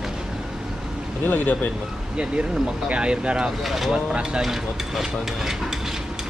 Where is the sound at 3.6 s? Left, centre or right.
Centre.